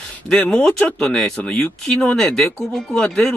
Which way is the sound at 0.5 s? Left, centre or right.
Centre.